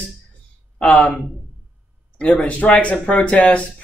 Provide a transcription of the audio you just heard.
There have been strikes and protests.